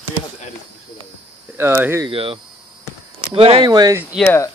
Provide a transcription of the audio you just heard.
You have to edit the shit out of it. Here you go. But anyways, yeah.